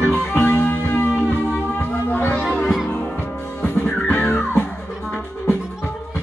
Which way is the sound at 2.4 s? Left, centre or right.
Centre.